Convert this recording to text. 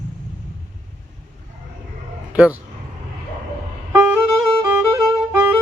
कर।